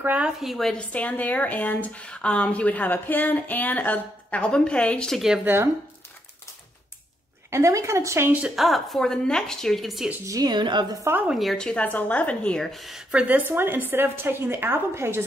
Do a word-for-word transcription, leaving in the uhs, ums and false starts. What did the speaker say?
He would stand there and um, he would have a pen and an album page to give them. And then we kind of changed it up for the next year. You can see it's June of the following year, two thousand eleven here. For this one, instead of taking the album pages